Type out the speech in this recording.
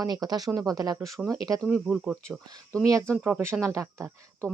এই কথা শুনে বলতে লাগলো, শুনো, এটা তুমি ভুল করছো, তুমি একজন প্রফেশনাল ডাক্তার।